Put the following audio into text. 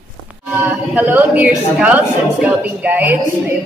Hello, dear Scouts and Scouting Guides. I am